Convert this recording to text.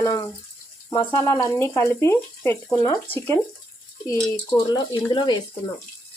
మనం మసాలాలన్నీ కలిపి పెట్టుకున్న చికెన్ ఈ కూరలో ఇందులో వేసుకుందాం.